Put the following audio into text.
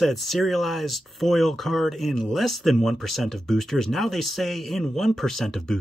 Said serialized foil card in less than 1% of boosters. Now they say in 1% of boosters.